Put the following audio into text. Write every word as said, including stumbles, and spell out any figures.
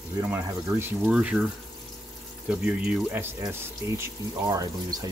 We don't want to have a greasy Wusher. W U S S H E R, I believe is how you